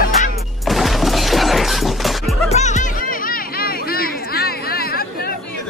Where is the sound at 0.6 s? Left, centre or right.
Centre.